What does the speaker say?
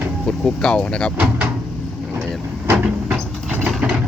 ขุดคุกเก่านะครับ นี่